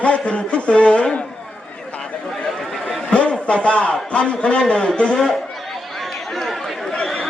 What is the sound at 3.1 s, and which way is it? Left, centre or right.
A man's voice, left.